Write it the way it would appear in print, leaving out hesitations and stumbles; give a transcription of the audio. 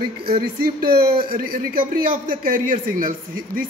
Received recovery of the carrier signals. This